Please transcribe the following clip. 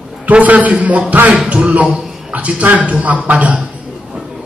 Tó fẹ́ fi mọ time tó lọ àti time tó máa padà.